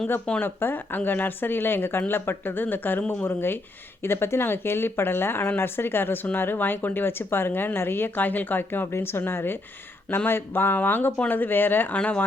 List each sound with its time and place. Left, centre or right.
0.3 s speech: left